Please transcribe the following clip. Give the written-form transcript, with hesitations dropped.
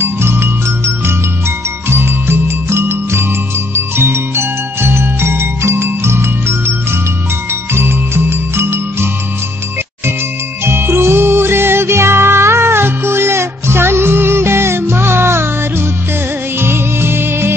ක්‍රූර ව්‍යාකුල චණ්ඩ මාරුතයේ.